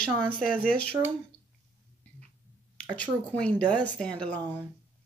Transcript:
Sean says is true. A true queen does stand alone.